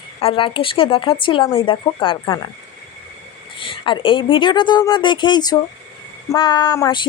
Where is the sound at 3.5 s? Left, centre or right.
Left.